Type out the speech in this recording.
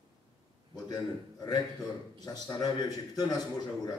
Bo ten rektor zastanawiał się, kto nas może uratować.